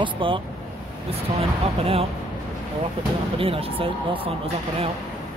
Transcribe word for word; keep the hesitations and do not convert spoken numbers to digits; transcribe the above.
Crossbar, this time up and out, or up and up and in, I should say. Last time it was up and out.